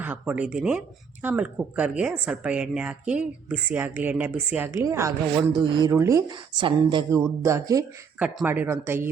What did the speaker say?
ಹಾಕ್ಕೊಂಡಿದ್ದೀನಿ. ಆಮೇಲೆ ಕುಕ್ಕರ್ಗೆ ಸ್ವಲ್ಪ ಎಣ್ಣೆ ಹಾಕಿ ಬಿಸಿ ಆಗಲಿ, ಎಣ್ಣೆ ಬಿಸಿ ಆಗಲಿ. ಆಗ ಒಂದು ಈರುಳ್ಳಿ ಸಣ್ಣದಾಗಿ ಉದ್ದಾಗಿ ಕಟ್ ಮಾಡಿರೋಂಥ.